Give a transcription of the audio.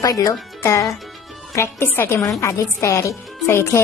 पडलो तर प्रॅक्टिससाठी म्हणून आधीच तयारी. सो इथे.